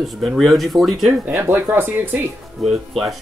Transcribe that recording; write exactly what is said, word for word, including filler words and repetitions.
This has been Ryoji forty-two. And Blake Cross E X E. With Flash.